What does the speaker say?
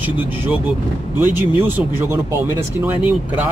Estilo de jogo do Edmilson, que jogou no Palmeiras, que não é nenhum craque.